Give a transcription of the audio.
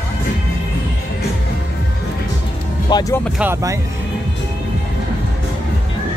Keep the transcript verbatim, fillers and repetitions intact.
Right, do you want my card, mate?